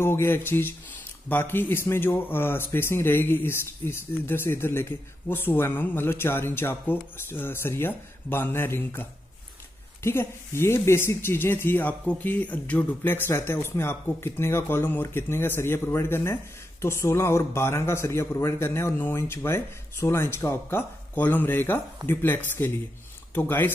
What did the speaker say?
हो गया एक चीज। बाकी इसमें जो स्पेसिंग रहेगी इस इधर से इधर लेके वो 100 mm, मतलब 4 इंच आपको सरिया बांधना है रिंग का, ठीक है। ये बेसिक चीजें थी आपको कि जो डुप्लेक्स रहता है उसमें आपको कितने का कॉलम और कितने का सरिया प्रोवाइड करना है। तो 16 और 12 का सरिया प्रोवाइड करना है और 9 inch by 16 inch का आपका कॉलम रहेगा डुप्लेक्स के लिए। तो गाइस।